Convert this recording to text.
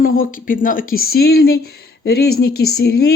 Кисільний, різні кисілі.